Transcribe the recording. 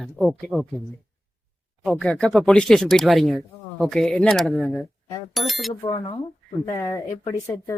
Okay okay okay அக்கா, இப்போ police station போயிட்டு வரீங்க. ஓகே, என்ன நடந்ததுங்க? பொலிசுக்கு போனோம். எப்படி செத்து.